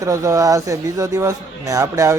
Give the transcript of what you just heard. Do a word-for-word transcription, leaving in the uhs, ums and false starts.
મિત્રો, જો આ છે બીજો દિવસ ને આપણે આવી.